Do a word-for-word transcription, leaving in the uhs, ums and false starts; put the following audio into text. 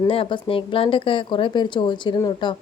അപ്പോൾ snake plant ഒക്കെ കുറേ പേര് ചോദിച്ചിരുന്നു കേട്ടോ.